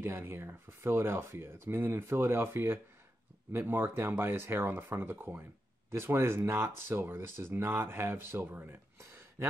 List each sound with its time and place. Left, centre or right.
0.0 s speech: right